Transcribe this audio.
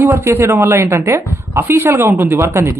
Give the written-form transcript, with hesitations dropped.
Work చేసేయడం వల్ల ఏంటంటే అఫీషియల్ గా ఉంటుంది వర్క్ అనేది.